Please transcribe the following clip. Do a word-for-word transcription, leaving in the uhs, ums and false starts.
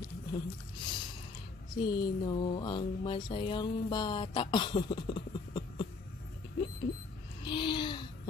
Sino ang masayang bata?